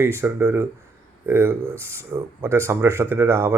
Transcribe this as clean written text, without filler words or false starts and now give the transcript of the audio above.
ഈശ്വരന്റെ ഒരു മറ്റേ സംരക്ഷണത്തിന്റെ ഒരു ആവരണം.